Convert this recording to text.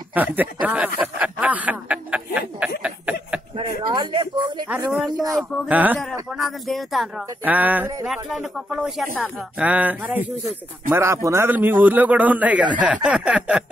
అంతే. ఆ రోడ్లు అవి పోగులేస్తారు, పునాదులు దేవుతారు, మెట్లన్నీ కుప్పలు పోసేస్తారు. మరి అవి చూసి వచ్చినాం. మరి ఆ పునాదులు మీ ఊర్లో కూడా ఉన్నాయి కదా.